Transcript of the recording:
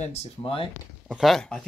Expensive mic. Okay. I think.